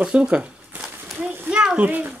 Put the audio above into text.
Посылка. Тут